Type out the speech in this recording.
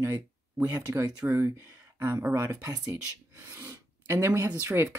We have to go through a rite of passage. And then we have the Three of